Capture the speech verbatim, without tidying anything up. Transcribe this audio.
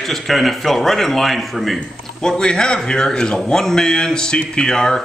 Just kind of fell right in line for me. What we have here is a one-man C P R.